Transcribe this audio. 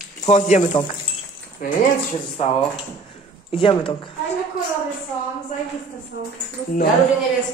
Chodź, idziemy, Tomk. No nie wiem, co się stało. Idziemy, Tomk. Fajne kolory są, zajebiste są. No. Ja lubię niebieskie.